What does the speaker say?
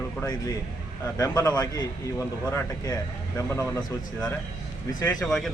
ಕೂಡ ಇಲ್ಲಿ ಬೆಂಬಲವಾಗಿ ಈ ಒಂದು ಹೋರಾಟಕ್ಕೆ ಬೆಂಬಲವನ್ನು ಸೂಚಿಸಿದ್ದಾರೆ. ವಿಶೇಷವಾಗಿ.